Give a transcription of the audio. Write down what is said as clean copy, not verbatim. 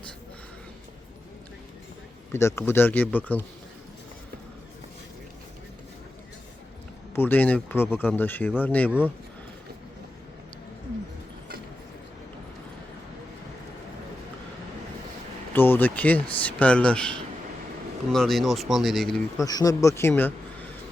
Bir dakika, bu dergiye bir bakalım. Burada yine bir propaganda şeyi var. Ne bu? Doğudaki siperler. Bunlar da yine Osmanlı ile ilgili büyük ihtimal. Şuna bir bakayım ya.